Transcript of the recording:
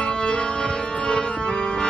(no speech)